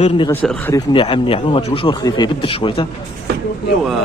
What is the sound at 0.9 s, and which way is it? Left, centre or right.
Speech, left.